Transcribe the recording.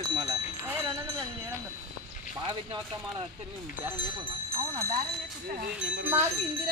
మళ్ళా. ఏ 200 700. బాగా పెట్టిన వస్తా మళ్ళీ వస్తే మేము బేరం చేయకపోయినా. అవునా, బేరం చేసి మాకు.